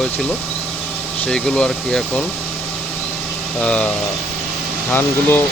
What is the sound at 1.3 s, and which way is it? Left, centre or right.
Speech, centre.